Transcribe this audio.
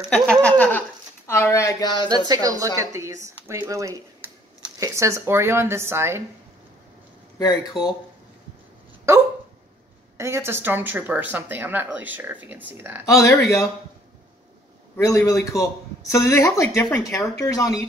All right, guys. Let's take a look at these. Wait, wait, wait. Okay, it says Oreo on this side. Very cool. Oh! I think it's a stormtrooper or something. I'm not really sure if you can see that. Oh, there we go. Really, really cool. So do they have like different characters on each?